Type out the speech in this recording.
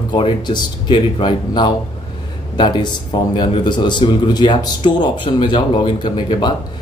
Got it, just get it right now. That is from the Aniruddha Civil Guruji app store option में जाओ login करने के बाद।